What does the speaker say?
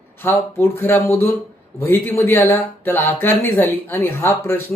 हा पोटखराबमधून वहितीमध्ये आला, त्याला आकारणी झाली आणि हा प्रश्न.